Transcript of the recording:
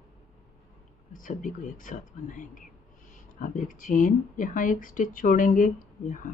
सभी को एक साथ बनाएंगे। अब एक चेन, यहाँ एक स्टिच छोड़ेंगे, यहाँ।